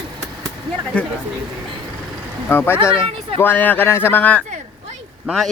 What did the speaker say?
Oh, pait sir. Kuha na kanang sa mga.